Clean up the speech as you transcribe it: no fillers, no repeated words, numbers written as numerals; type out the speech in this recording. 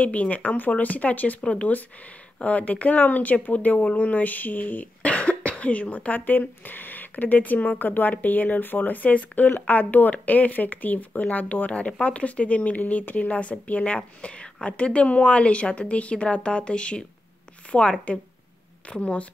Bine, am folosit acest produs de când l-am început de o lună și jumătate. Credeți-mă că doar pe el îl folosesc, îl ador, efectiv îl ador. Are 400 de mililitri, lasă pielea atât de moale și atât de hidratată și foarte frumos.